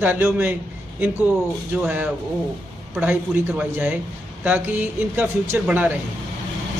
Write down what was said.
विद्यालयों में इनको जो है वो पढ़ाई पूरी करवाई जाए ताकि इनका फ्यूचर बना रहे।